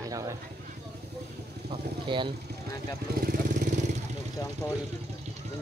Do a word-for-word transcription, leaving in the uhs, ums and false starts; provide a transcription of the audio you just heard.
พี่น้องเอ้ย มาผูกแขน มากับลูกกับ ลูกสองคน.